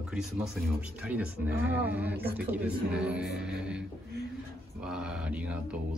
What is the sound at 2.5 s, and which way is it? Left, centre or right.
Mantra, centre.